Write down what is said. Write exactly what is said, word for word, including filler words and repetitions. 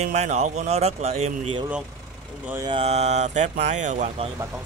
Máy nổ của nó rất là êm dịu luôn. Chúng tôi uh, test máy hoàn toàn cho bà con.